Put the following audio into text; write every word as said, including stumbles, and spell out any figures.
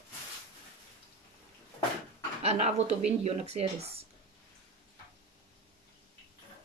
Ανάβω το βίντεο να ξέρεις.